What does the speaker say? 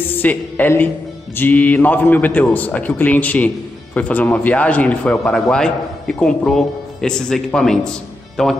CL de 9.000 BTUs. Aqui o cliente foi fazer uma viagem, ele foi ao Paraguai e comprou esses equipamentos. Então